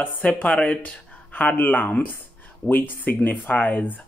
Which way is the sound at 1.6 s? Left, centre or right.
Left.